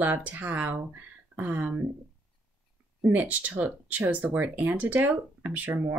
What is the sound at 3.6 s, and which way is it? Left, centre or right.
Speech, right.